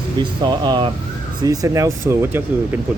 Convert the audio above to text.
We saw seasonal fruit ก็คือเป็นผล